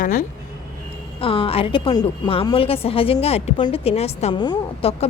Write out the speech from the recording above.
Channel. అరటిపండు మామూలుగా సహజంగా అరటిపండు తినేస్తాము, తొక్క.